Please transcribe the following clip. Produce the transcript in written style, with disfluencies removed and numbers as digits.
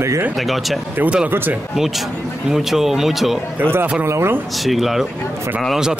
¿De qué? De coches. ¿Te gustan los coches? Mucho, mucho, mucho. ¿Te gusta la Fórmula 1? Sí, claro. Fernando Alonso.